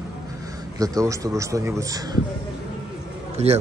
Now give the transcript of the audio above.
Для того, чтобы что-нибудь приобрести.